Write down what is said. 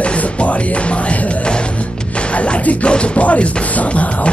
There's a party in my head. I like to go to parties, but somehow.